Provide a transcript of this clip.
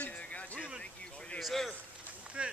Gotcha. Thank you for the Sir.